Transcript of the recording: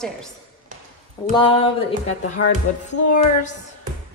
Stairs. Love that you've got the hardwood floors.